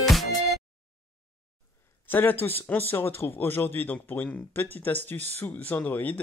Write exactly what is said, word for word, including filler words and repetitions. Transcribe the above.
Salut à tous, on se retrouve aujourd'hui donc pour une petite astuce sous Android.